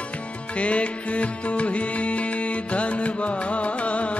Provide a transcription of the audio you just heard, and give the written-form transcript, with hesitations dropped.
एक तू ही धनवान।